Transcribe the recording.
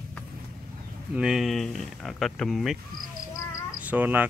Ini akademik zona.